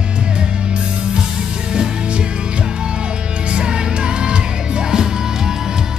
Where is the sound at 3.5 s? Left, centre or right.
Right.